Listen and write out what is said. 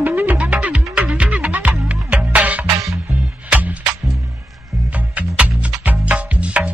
(no speech)